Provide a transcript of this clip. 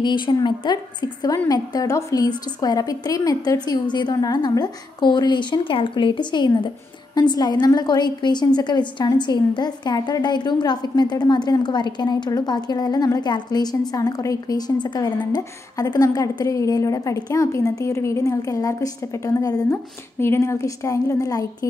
Deviation method, sixth one method of least square. അപ്പോൾ ഇത്രയും methods use ചെയ്തുകൊണ്ടാണ് നമ്മൾ കോറിലേഷൻ കാൽക്കുലേറ്റ് ചെയ്യുന്നത്. മനസ്സിലായി? നമ്മൾ കുറേ ഇക്വേഷൻസ് ഒക്കെ വെച്ചിട്ടാണ് ചെയ്യുന്നത്. സ്കാറ്റർ ഡയഗ്രവും ഗ്രാഫിക് മെത്തേഡ് മാത്രമേ നമുക്ക് വരയ്ക്കാനായിട്ടുള്ളൂ. ബാക്കിയുള്ളതെല്ലാം നമ്മൾ കാൽക്കുലേഷൻസ് ആണ്. കുറേ ഇക്വേഷൻസ് ഒക്കെ വരുന്നുണ്ട്. അതൊക്കെ നമുക്ക് അടുത്തൊരു വീഡിയോയിലൂടെ പഠിക്കാം. അപ്പോൾ ഇന്നത്തെ ഈ ഒരു വീഡിയോ നിങ്ങൾക്ക് എല്ലാവർക്കും ഇഷ്ടപ്പെട്ടു എന്ന് കരുതുന്നു. വീഡിയോ നിങ്ങൾക്ക് ഇഷ്ടമായെങ്കിൽ ഒന്ന് ലൈക്ക് ചെയ്യുക.